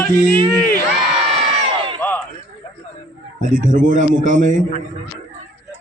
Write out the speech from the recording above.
આજે ધરબોડા મુકામે.